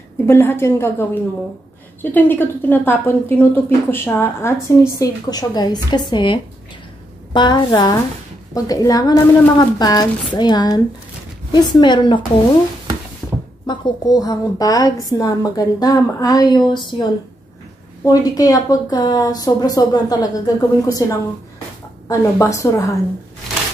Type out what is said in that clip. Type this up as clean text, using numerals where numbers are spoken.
Diba lahat yan gagawin mo? So, ito hindi ko ito tinatapon. Tinutupi ko siya at sinisave ko siya, guys. Kasi, para pag kailangan namin ng mga bags, ayan, is meron akong makukuhang bags na maganda, maayos, yun. Or di kaya pagka sobra-sobrang talaga, gagawin ko silang, ano, basurahan.